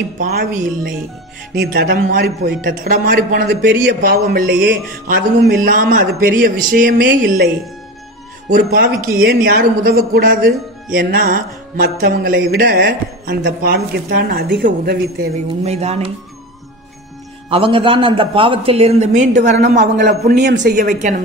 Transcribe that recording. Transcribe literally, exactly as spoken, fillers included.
பாவி இல்லை, நீ தடம் மாறி போயிட்ட. தடம் மாறி போனது பெரிய பாவம் இல்லையே, அதுவும் இல்லாம அது பெரிய விஷயமே இல்லை. ஒரு பாவிக்கு ஏன் யாரும் உதவக்கூடாது? ஏன்னா மற்றவங்களை விட அந்த பாவிக்குத்தான் அதிக உதவி தேவை. உண்மைதானே? அவங்க தான் அந்த பாவத்தில் இருந்து மீண்டு வரணும், அவங்கள புண்ணியம் செய்ய வைக்கணும்.